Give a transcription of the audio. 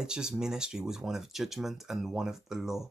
Elijah's ministry was one of judgment and one of the law.